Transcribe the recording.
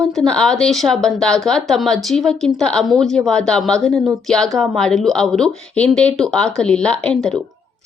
ಭಗವಂತನ ಆದೇಶ ಬಂದಾಗ ತಮ್ಮ ಜೀವಕ್ಕಿಂತ ಅಮೂಲ್ಯವಾದ ಮಗನನ್ನು ತ್ಯಾಗ ಮಾಡಲು ಅವರು ಹಿಂದೇಟು ಹಾಕಲಿಲ್ಲ ಎಂದರು.